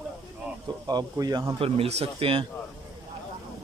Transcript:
तो आपको यहाँ पर मिल सकते हैं।